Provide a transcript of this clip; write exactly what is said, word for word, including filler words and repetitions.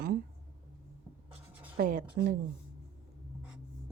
แปดหนึ่ง